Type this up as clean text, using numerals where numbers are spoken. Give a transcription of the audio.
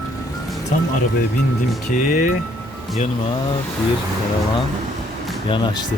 Tam arabaya bindim ki yanıma bir karavan yanaştı.